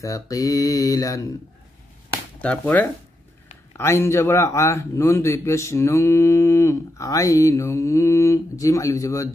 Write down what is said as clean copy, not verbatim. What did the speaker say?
সাকিলান। তারপরে আইন জবর আ, নুন দুই পেশ নুং, আইনুং, জিম আলিফ জবর।